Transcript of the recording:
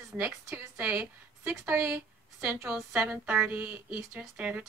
Next Tuesday, 6:30 Central, 7:30 Eastern Standard.